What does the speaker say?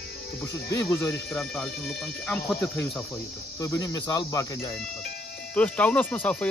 تہٕ بہٕ چھُس بیٚیہِ گُزٲرِش کران تالچن لُکن کہِ اَمہِ کھۄتہٕ تہِ تھٲیِو صفٲیی تُہۍ۔ تُہۍ بٔنِو مِثال باقین جاین خٲطرٕ۔ تُہۍ ٲسۍ ٹاونس منٛز صفٲیی۔